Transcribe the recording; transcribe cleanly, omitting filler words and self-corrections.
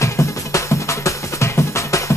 (no speech)